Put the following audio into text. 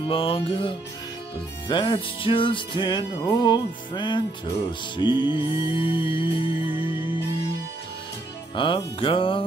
Longer, but that's just an old fantasy. I've got.